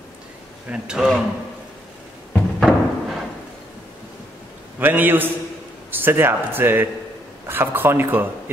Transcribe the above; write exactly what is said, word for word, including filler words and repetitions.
And turn. When you set up the half conical,